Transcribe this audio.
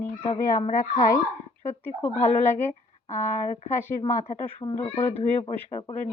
তবে আমরা খাই, সত্যি খুব ভালো লাগে। আর খাসির মাথাটা সুন্দর করে ধুয়ে পরিষ্কার করে।